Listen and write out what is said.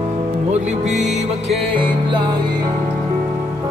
עוד ליבי מכה עם.